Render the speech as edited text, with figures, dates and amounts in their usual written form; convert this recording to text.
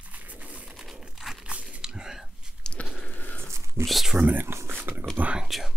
Alright. Just for a minute, I'm going to go behind you.